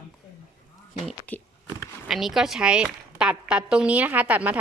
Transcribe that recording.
นี่ที่ อันนี้ก็ใช้ตัดตรงนี้นะคะ ตัดมา